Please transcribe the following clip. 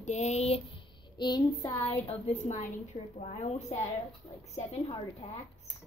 Day inside of this mining trip where I almost had like 7 heart attacks.